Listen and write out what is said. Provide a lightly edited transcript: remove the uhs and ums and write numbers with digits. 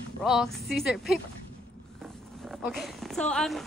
Rock, scissors, paper. Okay. So I'm